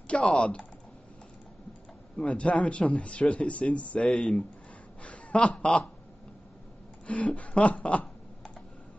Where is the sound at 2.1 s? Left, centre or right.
Centre.